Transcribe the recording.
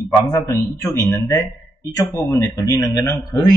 방사통이 이쪽에 있는데 이쪽 부분에 걸리는 거는 거의